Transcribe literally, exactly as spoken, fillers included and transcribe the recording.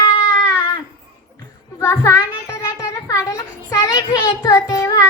वफाने टर टर फाडला, सारे भेट होते.